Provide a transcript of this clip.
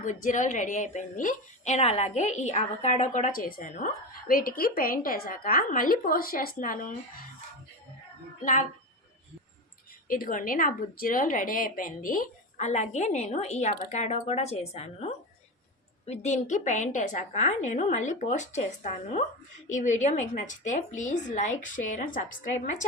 బుజ్జి role ready అయిపోయింది. నేను అలాగే ఈ అవకాడో కూడా చేశాను. వీటికి పెయింట్ వేసాక మళ్ళీ పోస్ట్ చేస్తున్నాను. ఇదిగోండి, నా బుజ్జి రోల్ రెడీ అయిపోయింది. అలాగే నేను ఈ అవకాడో కూడా చేశాను. దీనికి పెయింట్ వేసాక నేను మళ్ళీ పోస్ట్ చేస్తాను. ఈ వీడియో మీకు నచ్చితే please like, share and subscribe my.